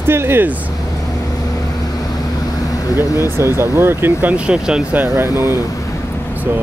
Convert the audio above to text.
Still is. You get me? So it's a working construction site right now, you know. So.